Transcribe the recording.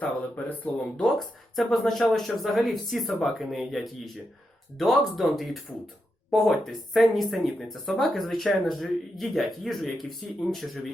Ставили перед словом dogs, це б означало, що взагалі всі собаки не їдять їжі. Dogs don't eat food. Погодьтесь, це нісенітниця. Собаки, звичайно ж, їдять їжу, як і всі інші живі.